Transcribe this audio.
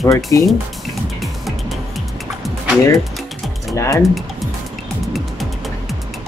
Working. Here, LAN.